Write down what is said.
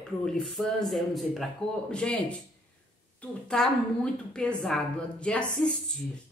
Pro OnlyFans, eu não sei pra cor. Gente, tu tá muito pesado de assistir.